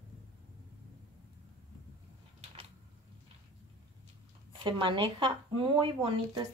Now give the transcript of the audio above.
Se maneja muy bonito.